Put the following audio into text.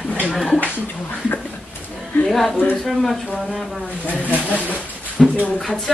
내가 혹시 좋아하는 거야. 내가 널 설마 좋아하나 봐. 이거 같이.